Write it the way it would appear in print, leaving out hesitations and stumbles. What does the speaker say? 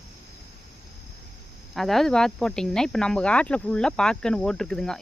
அதாவது வாத்து போட்டிங்கன்னா இப்போ நம்ம காட்டில் ஃபுல்லாக பாக்குன்னு போட்டிருக்குதுங்க.